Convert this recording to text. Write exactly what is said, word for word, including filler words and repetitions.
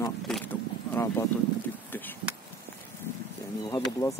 بيكتو راه bateau قداش يعني. وهاد البلاصة.